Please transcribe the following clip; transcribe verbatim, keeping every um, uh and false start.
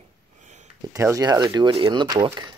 It tells you how to do it in the book.